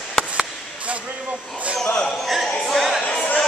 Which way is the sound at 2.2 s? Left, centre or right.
Centre.